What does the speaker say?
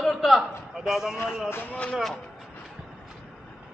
Orta. Hadi adamlarla, adamlarla.